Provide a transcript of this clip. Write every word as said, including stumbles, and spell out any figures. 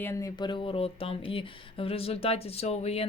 Воєнний переворот там, і в результаті цього воєнного.